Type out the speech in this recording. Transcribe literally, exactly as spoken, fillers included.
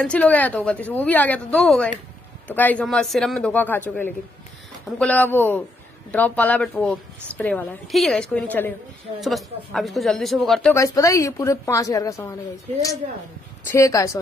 Cancel हो गया तो गलती से वो भी आ गया, तो दो हो गए। तो गाइस हम सीरम में धोखा खा चुके हैं, लेकिन हमको लगा वो ड्रॉप वाला, बट वो स्प्रे वाला है। ठीक है गाइस, कोई नहीं, चलेगा। तो बस अब इसको जल्दी से वो करते हो गाइस। पता है ये पूरे पांच हजार का सामान है गाइस, छह का है सॉरी।